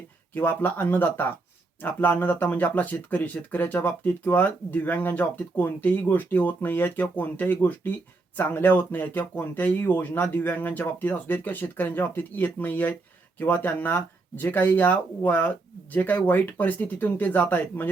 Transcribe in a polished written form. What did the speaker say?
किंवा आपला अन्नदाता म्हणजे आपला शेतकरी, शेतकऱ्याच्या बाबतीत किंवा दिव्यांगांच्या बाबतीत कोणत्याही गोष्टी होत नाही आहेत किंवा कोणत्याही गोष्टी चांगल्या होत नाही आहेत किंवा कोणत्याही योजना दिव्यांगांच्या बाबतीत असू देत किंवा शेतकऱ्यांच्या बाबतीत येत नाही आहेत किंवा त्यांना जे काही वाईट परिस्थितीतून ते जात आहेत म्हणजे.